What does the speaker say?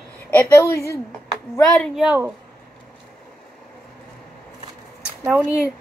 If it was just red and yellow. Now we need